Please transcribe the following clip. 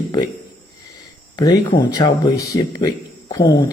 ပိတ်ဘရိတ်ခွန်6ပိတ်8ပိတ်ခွန်